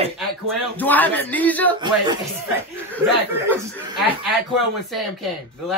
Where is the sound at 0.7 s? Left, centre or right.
Centre.